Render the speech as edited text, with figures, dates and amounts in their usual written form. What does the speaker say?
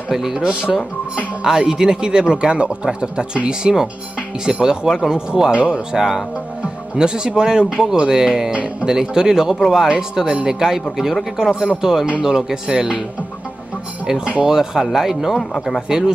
Peligroso. Ah, y tienes que ir desbloqueando. Ostras, esto está chulísimo. Y se puede jugar con un jugador, o sea... No sé si poner un poco de la historia y luego probar esto del Decay, porque yo creo que conocemos todo el mundo lo que es el juego de Half-Life, ¿no? Aunque me hacía ilusión.